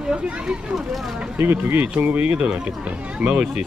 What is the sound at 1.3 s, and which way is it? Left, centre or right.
Speech, right.